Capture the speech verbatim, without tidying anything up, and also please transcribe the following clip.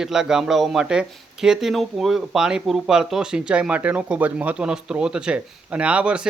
જેટલા ગામડાઓ માટે ખેતીનું પૂ- પાણી પૂરું પાડતો સિંચાઈ માટેનો ખૂબ જ મહત્ત્વનો સ્ત્રોત છે અને આ વર્ષે.